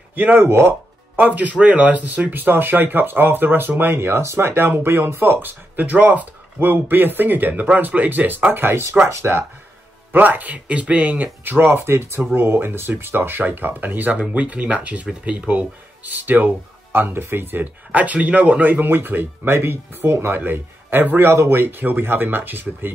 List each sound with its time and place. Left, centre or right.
0.1 s speech: right
1.2 s speech: right